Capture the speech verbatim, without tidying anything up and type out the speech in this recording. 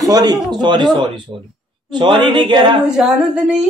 Sorry sorry sorry sorry sorry नहीं कह रहा। जानो तो नहीं।